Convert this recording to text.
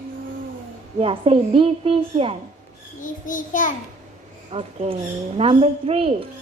Yeah, say division. Division. Okay, number 3.